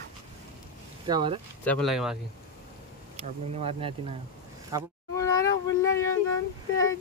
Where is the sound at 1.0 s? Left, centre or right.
Centre.